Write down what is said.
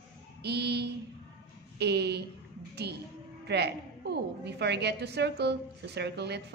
E A D, red. Oh, we forget to circle, so circle it.